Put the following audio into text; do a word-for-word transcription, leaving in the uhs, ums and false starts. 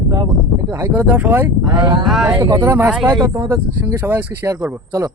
তা একটু হাই করে দাও সবাই। আজকে কতটা মাছ পাই তো তোমাদের সঙ্গে সবাই আজকে শেয়ার করবো, চলো।